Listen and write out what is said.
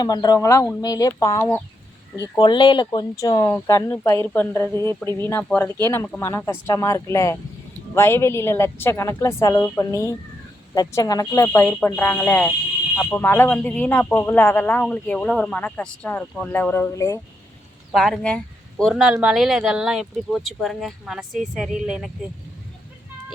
பண்ணுறவங்களாம் உண்மையிலேயே பாவம். இங்கே கொல்லையில் கொஞ்சம் கன்று பயிர் பண்ணுறது இப்படி வீணாக போகிறதுக்கே நமக்கு மனம் கஷ்டமாக இருக்குல்ல. வயல்வெளியில் லட்சக்கணக்கில் செலவு பண்ணி லட்சக்கணக்கில் பயிர் பண்ணுறாங்களே, அப்போ மழை வந்து வீணாக போகல, அதெல்லாம் அவங்களுக்கு எவ்வளோ ஒரு மன கஷ்டம் இருக்கும்ல உறவுகளே. பாருங்கள், ஒரு நாள் மழையில் இதெல்லாம் எப்படி போச்சு பாருங்கள். மனசே சரியில்லை எனக்கு.